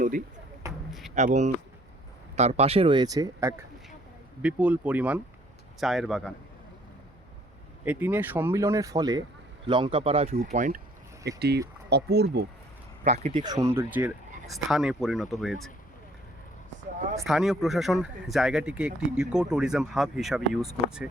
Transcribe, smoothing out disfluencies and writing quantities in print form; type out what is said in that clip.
নদী এবং তার পাশে রয়েছে এক বিপুল পরিমাণ চায়ের বাগান। এই তিনের সম্মিলনের ফলে লঙ্কাপাড়া ভিউ পয়েন্ট একটি অপূর্ব প্রাকৃতিক সৌন্দর্যের স্থানে পরিণত হয়েছে। স্থানীয় প্রশাসন জায়গাটিকে একটি eco tourism hub হিসাবে ইউজ করছে।